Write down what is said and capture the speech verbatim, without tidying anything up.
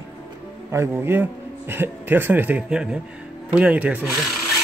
아이고, 이게 대각선이 되겠네요. 네. 본의 아니게 대각선인데.